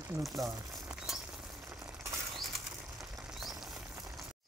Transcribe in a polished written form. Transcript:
Nut la.